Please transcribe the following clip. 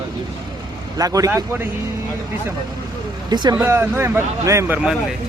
लागवड? लागवड ही December. December? November. November मधले.